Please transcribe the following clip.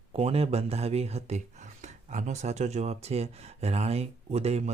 કોણે બંધાવી હતી? આનો સાચો જવાબ છે રાણી ઉદયમતી.